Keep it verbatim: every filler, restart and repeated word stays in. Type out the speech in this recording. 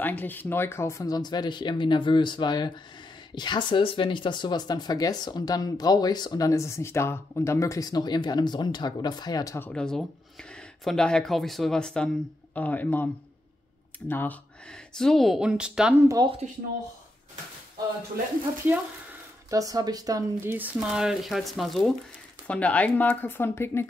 Eigentlich neu kaufen, sonst werde ich irgendwie nervös, weil ich hasse es, wenn ich das sowas dann vergesse und dann brauche ich's und dann ist es nicht da. Und dann möglichst noch irgendwie an einem Sonntag oder Feiertag oder so. Von daher kaufe ich sowas dann äh, immer nach. So, und dann brauchte ich noch äh, Toilettenpapier. Das habe ich dann diesmal, ich halte es mal so, von der Eigenmarke von Picnic.